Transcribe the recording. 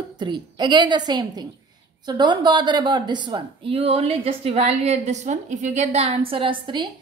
3. Again the same thing. So don't bother about this one. You only just evaluate this one. If you get the answer as 3,